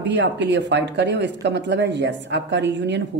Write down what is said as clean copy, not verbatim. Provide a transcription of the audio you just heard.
भी आपके लिए फाइट कर रहे हो, इसका मतलब है यस, आपका रीयूनियन हो।